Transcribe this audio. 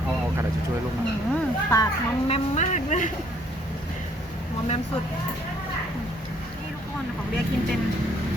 เอากระดาษช่วยลงมา ปากมอมแมมมากเลย มอมแมมสุด นี่ทุกคนของเบียร์กินเป็น